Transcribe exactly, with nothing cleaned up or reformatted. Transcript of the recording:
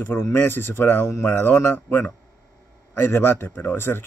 Fuera un Messi, si fuera un Maradona, bueno, hay debate, pero ese.